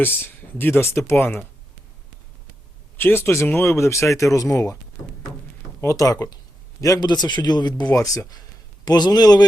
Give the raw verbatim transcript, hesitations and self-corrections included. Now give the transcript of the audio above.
Ось діда Степана. Чисто зі мною буде вся йти розмова. Отак от. Як буде це все діло відбуватися? Позвонили ви.